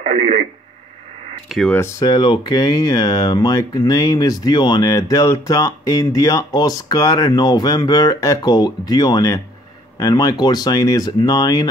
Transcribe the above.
QSL, okay. My name is Dione, Delta India Oscar November Echo, Dione. And my call sign is 9.